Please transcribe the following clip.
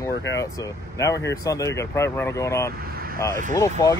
Work out. So now we're here Sunday. We got a private rental going on. It's a little foggy.